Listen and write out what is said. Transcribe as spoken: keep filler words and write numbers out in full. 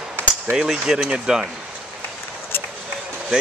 Daily getting it done.